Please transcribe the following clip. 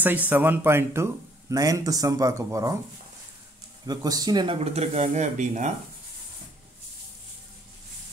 Exercise 7.2 9th sum பார்க்க போகிறோம். இப்போ கொஸ்டின் என்ன கொடுத்துருக்காங்க அப்படின்னா,